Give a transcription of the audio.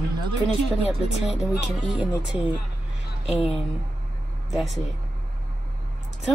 Finish putting up the tent, then we can eat in the tent, and that's it.